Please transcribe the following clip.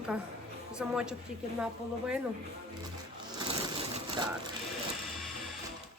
Замочок тільки наполовину. Так.